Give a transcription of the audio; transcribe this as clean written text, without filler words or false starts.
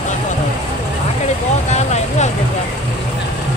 ಆ ಕಡೆ ಗೋಕಾಲ ಎಲ್ಲ.